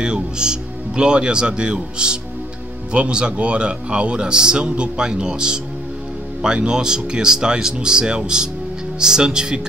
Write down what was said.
Deus, glórias a Deus. Vamos agora à oração do Pai Nosso. Pai nosso que estais nos céus, santificado